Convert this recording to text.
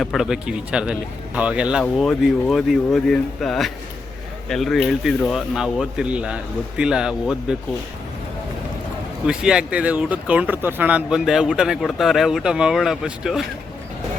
ಪಡಬೇಕು ಈ ವಿಚಾರದಲ್ಲಿ. ಅವಾಗೆಲ್ಲ ಓದಿ ಓದಿ ಓದಿ ಅಂತ ಎಲ್ಲರೂ ಹೇಳ್ತಿದ್ರು, ನಾವು ಓದ್ತಿರ್ಲಿಲ್ಲ, ಗೊತ್ತಿಲ್ಲ, ಓದಬೇಕು. ಖುಷಿ ಆಗ್ತಾಯಿದೆ. ಊಟದ ಕೌಂಟ್ರ್ ತೋರ್ಸೋಣ ಅಂತ ಬಂದೆ, ಊಟನೇ ಕೊಡ್ತಾವ್ರೆ, ಊಟ ಮಾಡೋಣ ಫಸ್ಟು.